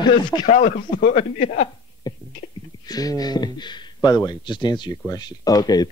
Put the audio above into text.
That's California. By the way, just to answer your question. Okay.